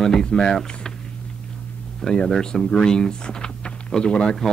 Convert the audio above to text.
Of these maps. Yeah, there's some greens. Those are what I call